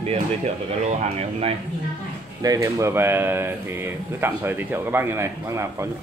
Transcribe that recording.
Đi em giới thiệu về cái lô hàng ngày hôm nay. Đây thì em vừa về thì cứ tạm thời giới thiệu các bác như này, bác nào có nhu